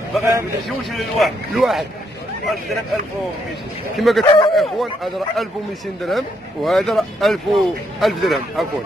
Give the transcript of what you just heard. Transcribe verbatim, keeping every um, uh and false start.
باغي جوج ولا الواحد؟ الواحد. ألف درهم، ألف ومئتين. كما كتسمعوا الاخوان، هذا راه ألف ومئتين درهم وهذا راه ألف و ألف درهم عفوا.